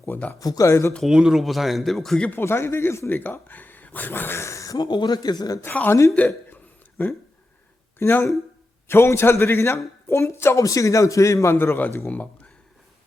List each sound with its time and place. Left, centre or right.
0.0 s speech: left
0.3 s a man's voice: left
0.7 s speech: left
1.0 s speech: centre
2.4 s speech: left
3.1 s speech: left
5.2 s a man's voice: left
5.6 s a man's voice: left
7.9 s speech: left
10.6 s a man's voice: left
11.5 s speech: left